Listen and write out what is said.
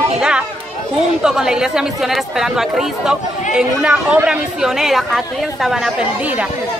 Identidad, junto con la Iglesia Misionera Esperando a Cristo, en una obra misionera aquí en Sabana Perdida.